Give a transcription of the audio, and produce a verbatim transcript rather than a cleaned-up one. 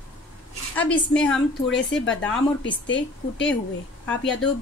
अब इसमें हम थोड़े से बादाम और पिस्ते कुटे हुए, आप या तो।